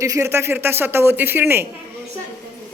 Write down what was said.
फिरता फिरता स्वतःभोवती फिरणे.